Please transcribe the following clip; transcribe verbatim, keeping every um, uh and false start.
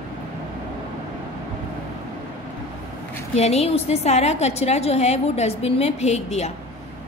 यानी उसने सारा कचरा जो है वो डस्टबिन में फेंक दिया।